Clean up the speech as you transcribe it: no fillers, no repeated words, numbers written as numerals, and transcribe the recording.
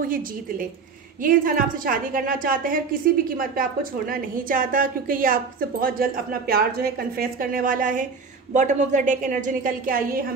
ये जीत ले। ये इंसान आपसे शादी करना चाहता है और किसी भी कीमत पे आपको छोड़ना नहीं चाहता, क्योंकि ये आपसे बहुत जल्द अपना प्यार जो है कन्फेस करने वाला है। Bottom of the deck energy निकल के आई है।